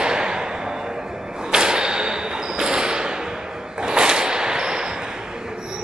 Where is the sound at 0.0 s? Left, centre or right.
Right.